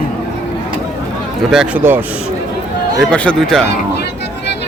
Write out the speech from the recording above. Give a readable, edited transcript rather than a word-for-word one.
ওটা 110। এই পাশে দুইটা।